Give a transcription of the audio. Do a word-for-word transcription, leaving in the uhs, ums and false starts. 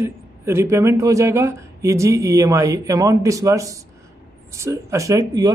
Repayment हो जाएगा, easy E M I, amount disburse straight your.